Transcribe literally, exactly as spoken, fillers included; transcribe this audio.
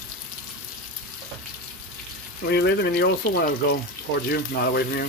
When you lay them in, you also want to go towards you, not away from you.